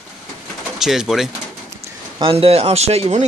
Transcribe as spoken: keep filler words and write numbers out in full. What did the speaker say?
Cheers, buddy. And uh, I'll shake your running.